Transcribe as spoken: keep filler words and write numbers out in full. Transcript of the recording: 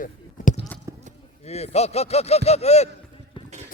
İyi. Kalk kalk kalk kalk kalk. Evet.